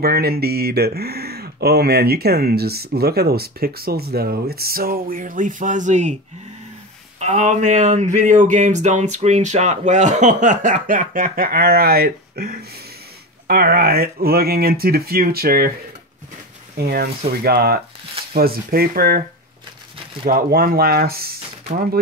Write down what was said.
Burn indeed. Oh man, you can just look at those pixels though. It's so weirdly fuzzy. Oh man, video games don't screenshot well. All right. All right, looking into the future. And so we got fuzzy paper. We got one last, probably.